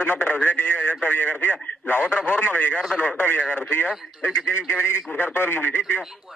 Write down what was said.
Una terracería que llega directo a Villa García. La otra forma de llegar de Loreto a Villa García es que tienen que venir y cruzar todo el municipio.